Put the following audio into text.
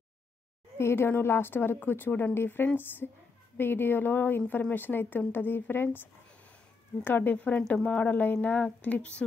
వీడియోను లాస్ట్ వరకు చూడండి ఫ్రెండ్స్. వీడియోలో ఇన్ఫర్మేషన్ అయితే ఉంటుంది ఫ్రెండ్స్. ఇంకా డిఫరెంట్ మోడల్ అయిన క్లిప్స్.